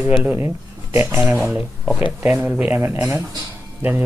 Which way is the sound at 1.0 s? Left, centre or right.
Centre.